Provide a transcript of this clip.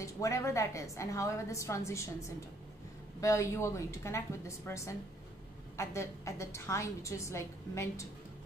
Whatever that is, and however this transitions into, but you are going to connect with this person at the time which is like meant.